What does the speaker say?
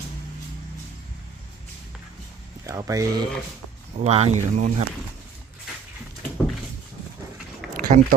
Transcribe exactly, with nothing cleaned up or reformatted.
เดี๋ยวเอาไป วางอยู่ตรงนู้นครับ ขั้นตอน